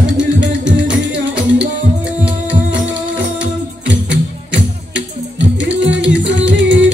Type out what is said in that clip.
بالبدر يا الله. إلهي.